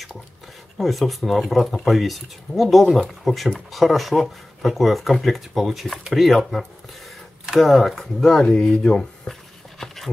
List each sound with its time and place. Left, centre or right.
0.7 s speech: centre
7.6 s speech: centre
9.8 s a sound: centre